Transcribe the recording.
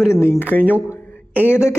നീങ്ങിക്കഴിഞ്ഞു. ഏതൊക്കെ